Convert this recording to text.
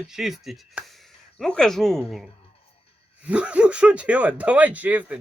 Чистить. Ну, кажу, ну що делать, давай чистить.